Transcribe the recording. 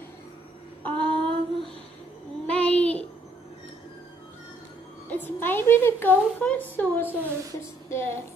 It's maybe the Gold Coast or it's just the.